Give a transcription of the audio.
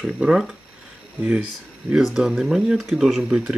Брак. Есть. Вес данной монетки должен быть.